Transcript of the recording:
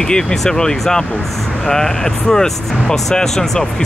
He gave me several examples. At first, possessions of his